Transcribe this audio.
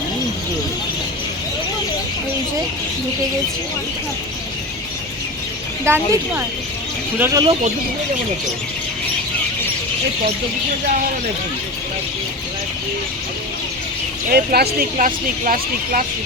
এই যে ঢুকে গেছি। ডান দিক নয়। সোজা চলো, পদ্মপুকুরে যাবো না তো? এই পদ্মপুকুরে যাওয়া হলো নাকি? এই plastic plastic plastic plastic.